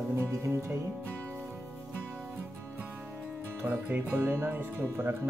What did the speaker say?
नहीं दिखनी चाहिए। थोड़ा फेविकोल लेना, इसके ऊपर रखना।